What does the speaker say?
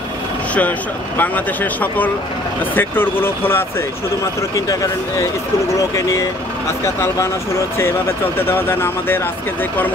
বাংলাদেশের সকল সেক্টরগুলো খোলা আছে, শুধুমাত্র কিন্ডারগার্টেন স্কুলগুলোকে নিয়ে আজকে তালবাহানা শুরু হচ্ছে। এভাবে চলতে দেওয়া যায় না। আমাদের আজকে যে কর্ম।